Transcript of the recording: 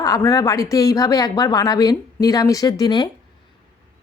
আপনারা বাড়িতে এইভাবে একবার বানাবেন নিরামিষের দিনে।